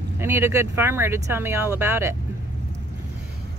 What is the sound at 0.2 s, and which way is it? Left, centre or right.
Speech, centre.